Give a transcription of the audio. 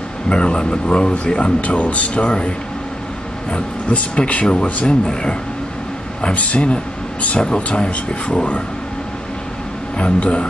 Marilyn Monroe, The Untold Story. And this picture was in there. I've seen it several times before. And